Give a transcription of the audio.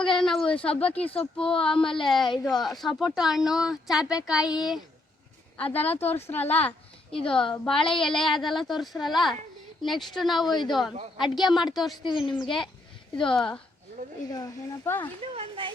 ನಾವು ಸಬ್ಬಕ್ಕಿ ಸೊಪ್ಪು, ಆಮೇಲೆ ಇದು ಸಪೋಟ ಹಣ್ಣು, ಚಾಪೆಕಾಯಿ ಅದೆಲ್ಲ ತೋರಿಸ್ರಲ್ಲ, ಇದು ಬಾಳೆ ಎಲೆ ಅದೆಲ್ಲ ತೋರಿಸ್ರಲ್ಲ. ನೆಕ್ಸ್ಟು ನಾವು ಇದು ಅಡುಗೆ ಮಾಡಿ ತೋರಿಸ್ತೀವಿ ನಿಮಗೆ. ಇದು ಇದು ಏನಪ್ಪ?